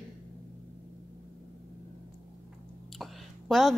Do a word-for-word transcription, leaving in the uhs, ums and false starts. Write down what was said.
Well,